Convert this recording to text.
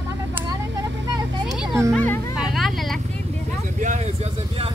Pagarle a la Cindy. Se hace viaje, se hace viaje.